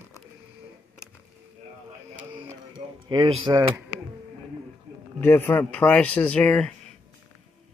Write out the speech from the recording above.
Here's the different prices here.